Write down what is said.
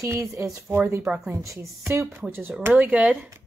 Cheese is for the broccoli and cheese soup, which is really good.